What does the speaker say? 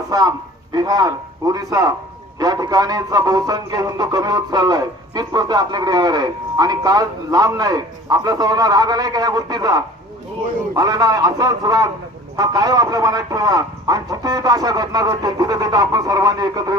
आसाम, बिहार, ओरिसा या ठिकाणीचा बहुसंख्य हिंदू कमी होत चाललाय. तीच परिस्थिती आपल्याकडे येणार आहे आणि काळ लांब नाही. आपल्या सर्वांना राग आलाय का ह्या गोष्टीचा? मला ना असाच राग हा कायम आपल्या मनात ठेवा आणि जिथे जिथे अशा घटना घडतील तिथे तिथे आपण सर्वांनी एकत्र.